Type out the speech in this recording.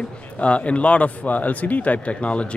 In a lot of LCD type technology.